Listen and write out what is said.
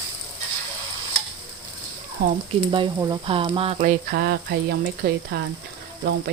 หอมกลิ่นใบโหระพามากเลยค่ะ ใครยังไม่เคยทานลองไป